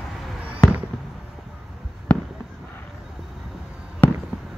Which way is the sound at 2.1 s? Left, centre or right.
Centre.